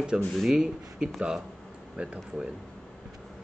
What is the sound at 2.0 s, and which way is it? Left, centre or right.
Speech, right.